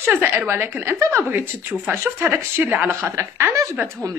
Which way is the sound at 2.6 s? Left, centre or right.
Right.